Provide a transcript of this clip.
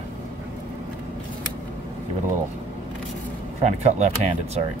Give it a little, trying to cut left-handed, sorry.